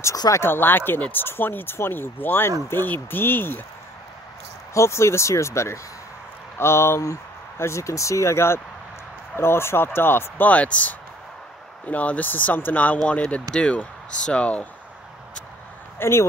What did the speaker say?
It's crack-a-lackin', it's 2021, baby! Hopefully this year is better. As you can see, I got it all chopped off, but, you know, this is something I wanted to do, so. Anyway.